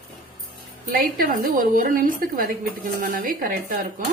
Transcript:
லைட்டா வந்து ஒரு நிமிஷத்துக்கு வதக்கி விட்டுக்கணும்னாவே கரெக்டா இருக்கும்.